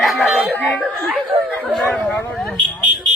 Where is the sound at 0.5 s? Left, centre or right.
Left.